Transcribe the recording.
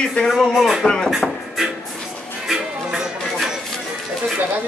Tenemos monos, espérame.